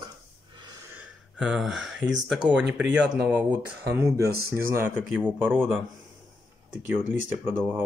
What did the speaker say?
Из такого неприятного вот анубиас, не знаю, как его порода. Такие вот листья продолговатые.